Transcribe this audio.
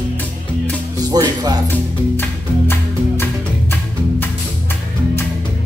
This is where you clap.